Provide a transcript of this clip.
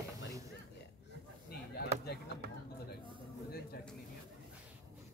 हमारी तो गलती है। नहीं यार, जैकेट ना बहुत दूर बताई मुझे, जैकेट लेनी है।